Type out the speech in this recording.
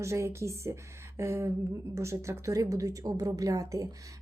Може, якісь боже, трактори будуть обробляти.